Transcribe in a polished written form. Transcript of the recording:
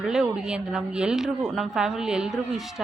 ಒಳ್ಳೆ ಹುಡುಗಿ ಅಂದರೆ ನಮ್ಗೆ ಎಲ್ರಿಗೂ, ನಮ್ಮ ಫ್ಯಾಮಿಲಿ ಎಲ್ರಿಗೂ ಇಷ್ಟ.